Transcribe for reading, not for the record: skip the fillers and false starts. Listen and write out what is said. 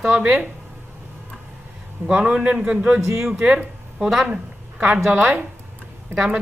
হবে গণ উন্নয়ন কেন্দ্র জিইউকের প্রধান কার্যালয়। এটা আমরা।